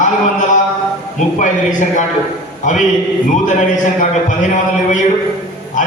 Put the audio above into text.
435 ration కార్డులు, అవి నూతన రేషన్ కార్డులు 1527.